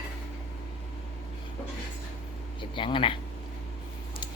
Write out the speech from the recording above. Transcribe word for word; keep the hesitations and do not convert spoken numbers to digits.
เฮ็ดหยังอะนะ